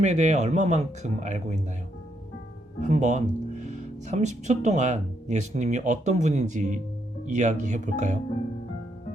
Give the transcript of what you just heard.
대해 얼마만큼 알고 있나요? 한번 30초 동안 예수님이 어떤 분인지 이야기해 볼까요?